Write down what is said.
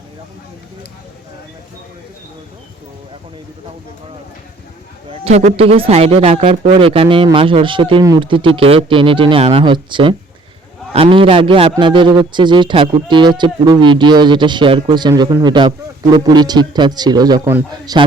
এরকম তিনটে ম্যাচিং করেছে সুব্রত। তো এখন এই দুটো ঠাকুর বের করা হবে। ঠাকুরটিকে সাইডে রাখার পর এখানে মা সরস্বতীর মূর্তিটিকে টেনে টেনে আনা হচ্ছে। আমি এর আগে আপনাদের হচ্ছে যে ঠাকুরটির হচ্ছে পুরো ভিডিও যেটা শেয়ার করেছিলাম, যখন ওটা পুরোপুরি ঠিকঠাক ছিল, যখন।